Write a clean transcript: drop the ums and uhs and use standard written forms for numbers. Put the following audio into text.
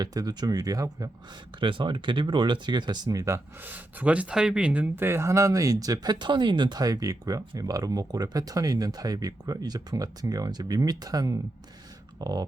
때도 좀 유리하고요. 그래서 이렇게 리뷰를 올려드리게 됐습니다. 두 가지 타입이 있는데 하나는 이제 패턴이 있는 타입이 있고요. 마름모꼴에 패턴이 있는 타입이 있고요. 이 제품 같은 경우는 이제 밋밋한